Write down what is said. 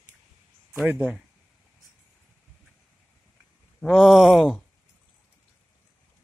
Right there. Whoa.